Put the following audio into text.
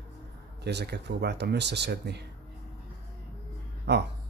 Úgyhogy ezeket próbáltam összeszedni. Ah,